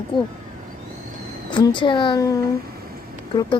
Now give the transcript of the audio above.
군체는 그렇게.